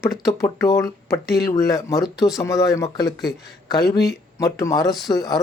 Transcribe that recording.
பிற்படுத்தப்பட்டோர் பட்டியலில் உள்ள மருத்துவ சமுதாய மக்களுக்கு கல்வி மற்றும் அரசு.